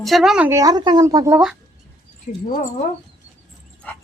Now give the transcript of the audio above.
சரி வா, அங்கே யார் இருக்காங்கன்னு பார்க்கலவா. ஐயோ.